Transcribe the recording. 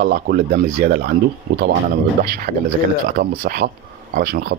طلع كل الدم الزيادة اللي عنده. وطبعا أنا ما بذبحش حاجة الا إذا كانت في أتم الصحة علشان خاطر.